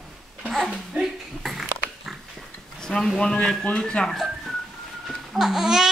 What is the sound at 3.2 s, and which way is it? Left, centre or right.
Speech, centre.